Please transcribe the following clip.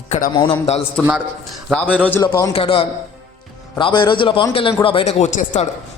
ఇక్కడ మౌనం దాలుస్తున్నాడు. రాబోయే రోజుల్లో పవన్ కళ్యాణ్ కూడా బయటకు వచ్చేస్తాడు.